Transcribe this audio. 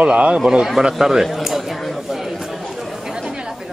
Hola, bueno, buenas tardes.